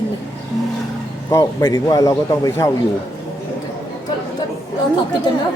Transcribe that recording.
ก็ไม่ถึงว่าเราก็ต้องไปเช่าอยู่ ก็เราตัดติดกันแล้ว